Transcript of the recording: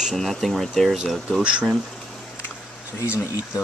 And that thing right there is a ghost shrimp. So he's gonna eat